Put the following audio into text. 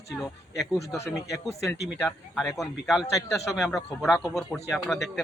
ছিল 21.21 সেন্টিমিটার। আর এখন বিকাল 4টার সময় আমরা খবরাখবর করছি, আপনারা দেখতে।